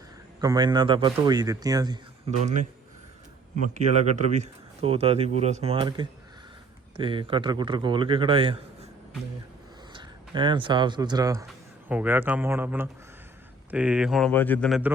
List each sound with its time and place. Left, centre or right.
0.4 s speech: centre
3.8 s speech: right
9.9 s speech: centre